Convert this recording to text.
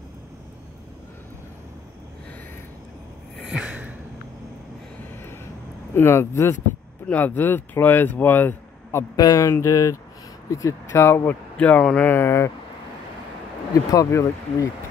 Now this place was abandoned. You could tell what's down there. You probably like.